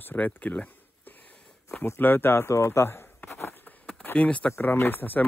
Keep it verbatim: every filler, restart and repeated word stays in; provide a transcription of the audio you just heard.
Retkille. Mut löytää tuolta Instagramista.